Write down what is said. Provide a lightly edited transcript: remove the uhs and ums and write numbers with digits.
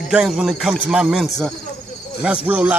Games when it comes to my men, son. And that's real life.